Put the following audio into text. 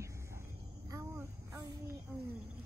I want.